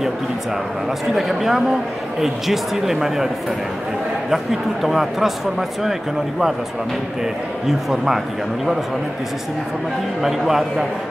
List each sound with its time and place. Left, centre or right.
1.1 s speech: centre
4.3 s speech: centre
7.6 s a man's voice: centre
10.2 s a man's voice: centre